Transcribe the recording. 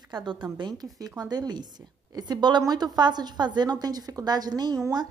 Liquidificador também, que fica uma delícia. Esse bolo é muito fácil de fazer, não tem dificuldade nenhuma.